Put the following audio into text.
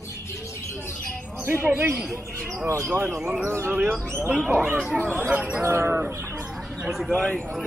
Who brought these in? Oh, a guy not long ago earlier. Who guy? What's the guy?